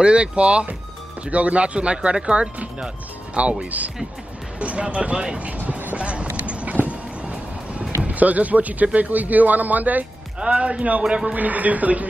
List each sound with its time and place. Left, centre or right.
0.0 s speech: right
4.6 s speech: right
5.9 s music: right
8.0 s speech: right
10.4 s speech: right
11.3 s speech: right